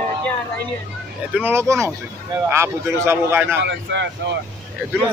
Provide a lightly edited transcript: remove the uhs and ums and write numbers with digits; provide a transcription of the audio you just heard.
¿Quién es Rainier? ¿Tú no lo conoces? Ah, pues tú no sabes nada. ¿Tú no